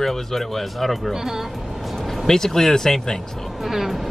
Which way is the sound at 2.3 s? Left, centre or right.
Centre.